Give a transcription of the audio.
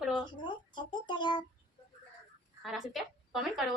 করো। আর আসিফকে কমেন্ট করো।